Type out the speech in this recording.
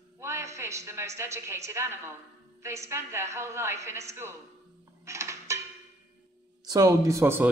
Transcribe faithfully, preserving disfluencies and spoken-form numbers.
Why are fish the most educated animal? They spend their whole life in a school. So this was a